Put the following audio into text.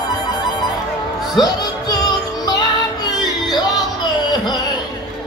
Said it just might be a man.